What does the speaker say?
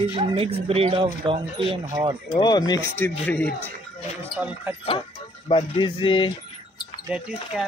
Is mixed breed of donkey and horse. Oh, mixed breed. It is called khachar. But this That is.